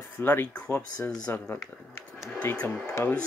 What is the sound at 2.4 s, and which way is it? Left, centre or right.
Speech, left.